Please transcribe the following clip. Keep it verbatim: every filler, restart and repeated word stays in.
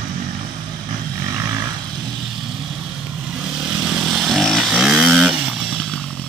(no speech)